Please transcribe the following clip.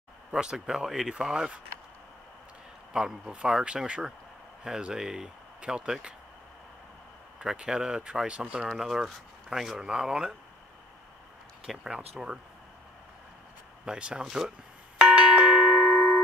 Rustic Bell 85, bottom of a fire extinguisher, has a Celtic Triqueta, try something or another triangular knot on it. Can't pronounce the word. Nice sound to it.